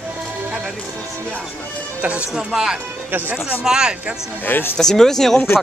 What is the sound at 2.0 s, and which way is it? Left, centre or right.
Speech, right.